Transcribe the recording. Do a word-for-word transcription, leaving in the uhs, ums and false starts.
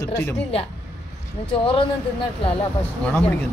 ഇല്ല, ചോറൊന്നും തിന്നിട്ടില്ല അല്ല, ഭക്ഷണം. മണം പിടിക്കുന്നു.